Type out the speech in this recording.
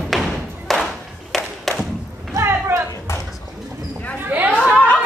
Go ahead, Brooke. Yeah.